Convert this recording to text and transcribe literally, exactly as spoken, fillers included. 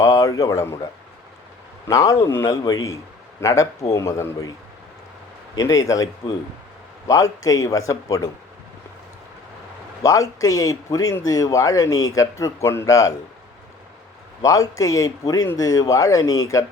வாழ்க வளமுடன். நாளும் நல்வழி நடப்போம் அதன் வழி. இன்றைய தலைப்பு வாழ்க்கை வசப்படும். வாழ்க்கையை புரிந்து வாழ நீ கற்றுக்கொண்டால், வாழ்க்கையை புரிந்து வாழ நீ கற்று.